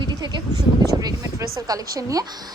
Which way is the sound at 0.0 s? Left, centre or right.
Centre.